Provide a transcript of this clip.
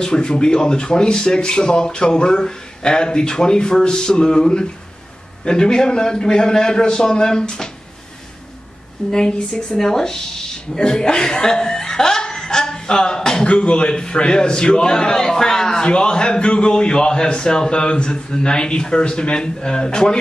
Which will be on the 26th of October at the 21st Saloon. And do we have an address on them? 96 and Elish area. Google it, friends. Yes, Google it, friends. You all have Google. You all have cell phones. It's the 91st Amendment.